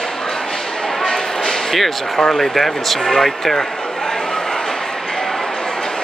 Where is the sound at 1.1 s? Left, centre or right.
Centre.